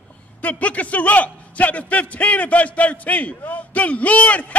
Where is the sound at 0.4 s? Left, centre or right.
Left.